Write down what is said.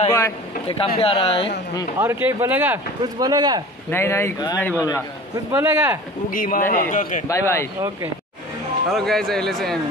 Bye. ये काम पे आ रहा है। और क्या बोलेगा? कुछ बोलेगा? नहीं नहीं, कुछ नहीं बोलना। कुछ बोलेगा? उगी माँ। Bye bye. Okay. Hello guys, अहिले चाहिँ हामी।